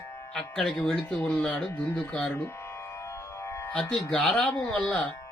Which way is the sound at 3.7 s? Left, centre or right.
Centre.